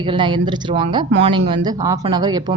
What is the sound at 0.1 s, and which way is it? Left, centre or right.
Speech, centre.